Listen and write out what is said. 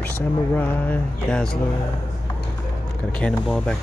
Samurai, Dazzler. Got a cannonball back.